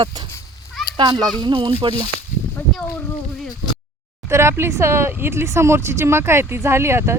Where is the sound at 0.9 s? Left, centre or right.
Right.